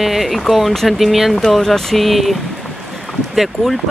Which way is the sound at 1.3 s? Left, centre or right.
Centre.